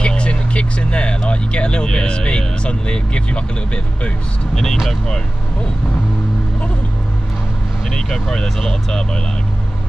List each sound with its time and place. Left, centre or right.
0.0 s vehicle: left
7.9 s speech: centre